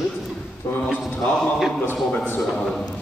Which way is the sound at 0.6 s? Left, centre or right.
Left.